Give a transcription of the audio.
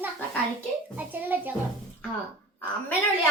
കഴിക്ക്. അച്ഛനും വെച്ചോ. ആ, അമ്മേനെ വിളി.